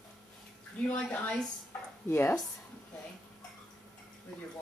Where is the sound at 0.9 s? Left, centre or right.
Centre.